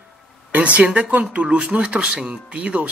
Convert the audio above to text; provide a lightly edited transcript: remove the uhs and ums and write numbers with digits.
Enciende con tu luz nuestros sentidos.